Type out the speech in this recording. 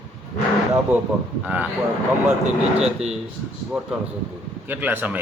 ડાબો પગ. હા. ઉપર કમરથી નીચેથી ગોઠણ સુધી. કેટલા સમય?